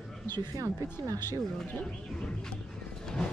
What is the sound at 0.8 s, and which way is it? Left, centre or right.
Speech, left.